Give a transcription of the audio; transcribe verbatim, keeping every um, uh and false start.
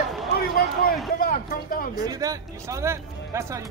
Only one point. Come on, calm down, dude. See that? You saw that? That's how you.